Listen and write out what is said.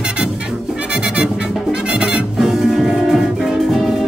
(no speech)